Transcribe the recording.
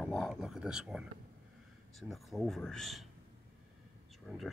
A lot. Look at this one. It's in the clovers. It's